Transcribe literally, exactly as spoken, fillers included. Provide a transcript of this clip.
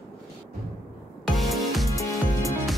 (no speech)